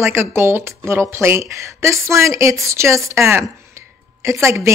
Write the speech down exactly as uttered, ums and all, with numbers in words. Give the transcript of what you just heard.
Like a gold little plate. This one, it's just, um, it's like